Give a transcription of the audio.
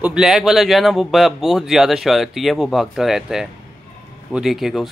वो ब्लैक वाला जो है ना वो बहुत ज़्यादा शरारती है, वो भागता रहता है, वो देखेगा।